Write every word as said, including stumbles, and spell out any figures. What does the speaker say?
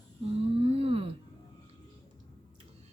อืม